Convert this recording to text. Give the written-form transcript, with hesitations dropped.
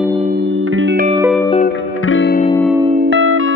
(no speech)